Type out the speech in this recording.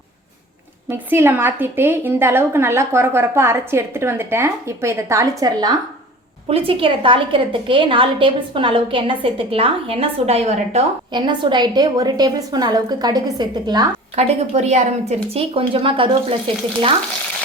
மிக்சியில் மாற்றிட்டு இந்த அளவுக்கு நல்லா கொர கொரப்பாக அரைச்சி எடுத்துகிட்டு வந்துட்டேன். இப்போ இதை தாளிச்சிடலாம். புளிச்சக்கீரை தாளிக்கிறதுக்கு 4 டேபிள் ஸ்பூன் அளவுக்கு எண்ணெய் சேர்த்துக்கலாம். எண்ணெய் சூடாகி வரட்டும். எண்ணெய் சூடாயிட்டு 1 டேபிள் ஸ்பூன் அளவுக்கு கடுகு சேர்த்துக்கலாம். கடுகு பொரிய ஆரம்பிச்சிருச்சு. கொஞ்சமாக கருவேப்பிலை சேர்த்துக்கலாம்.